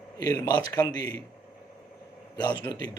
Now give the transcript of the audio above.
এর মাঝখান দিয়েই রাজনৈতিক।